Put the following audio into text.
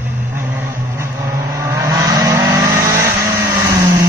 (no speech)